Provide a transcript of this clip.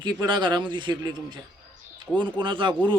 की पिढा घरामध्ये शिरली तुमच्या. कोण कोणाचा गुरु.